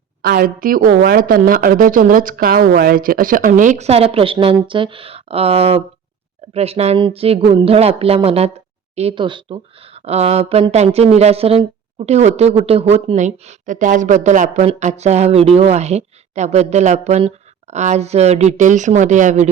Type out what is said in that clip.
आरती ओवाळताना अर्धचंद्रच का ओवाळायचे, असे अनेक साऱ्या प्रश्नांचे गोंधळ आपल्या मनात येत असतो. पण त्यांचे निराकरण कुठे होते, कुठे होत नाही, तर त्याचबद्दल आपण आजचा हा व्हिडिओ आहे, त्याबद्दल आपण आज डिटेल्समध्ये या व्हिडिओ.